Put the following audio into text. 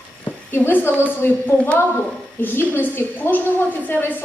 І висловило свою повагу гідності кожного офіцера і